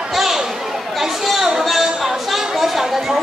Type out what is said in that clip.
对，感谢我们宝山国小的同。